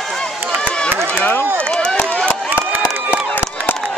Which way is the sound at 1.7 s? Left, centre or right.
Left.